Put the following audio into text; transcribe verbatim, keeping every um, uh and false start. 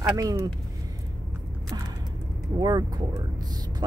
I mean, word chords.